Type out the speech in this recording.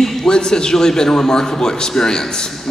Woods has really been a remarkable experience.